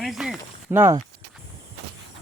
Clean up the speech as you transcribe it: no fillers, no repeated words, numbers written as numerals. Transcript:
না।